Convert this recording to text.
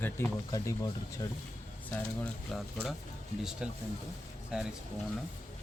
కడ్డీ బార్డర్ ఇచ్చాడు. శారీ కూడా క్లాత్ కూడా డిజిటల్ ప్రింట్. శారీస్ బాగున్నాయి.